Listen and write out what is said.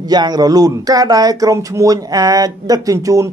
យ៉ាងរលូន។ ការដែលក្រុមឈ្មួញអាចដឹកជញ្ជូន